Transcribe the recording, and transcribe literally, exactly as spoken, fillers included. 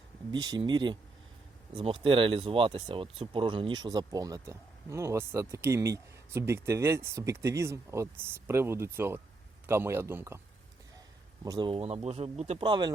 В більшій мірі змогти реалізуватися, от цю порожню нішу заповнити. Ну, ось це такий мій суб'єктиві- суб'єктивізм от з приводу цього. Така моя думка. Можливо, вона може бути правильна.